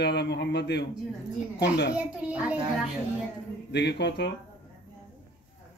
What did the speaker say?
আলা মুহাম্মাদিন কোনটা? দেখি কত।